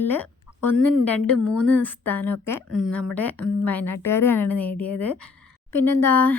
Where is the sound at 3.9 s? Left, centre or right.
Left.